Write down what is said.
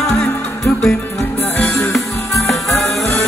คือเป็นหาดใหญ่จึง